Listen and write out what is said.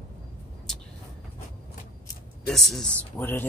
This is what it